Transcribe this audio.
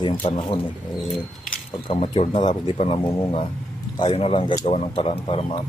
Yung panahon eh. Pagka matured na tapos di pa namumunga, tayo na lang gagawa ng paraan para.